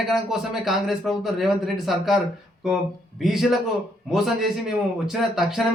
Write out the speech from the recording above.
కోసమే కాంగ్రెస్ ప్రభుత్వం, రేవంత్ రెడ్డి సర్కార్ బీసీలకు మోసం చేసి మేము వచ్చిన తక్షణమే.